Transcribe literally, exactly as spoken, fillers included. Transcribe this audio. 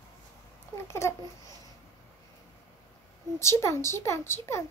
Look at it. She bounce, she bounce, she bounce.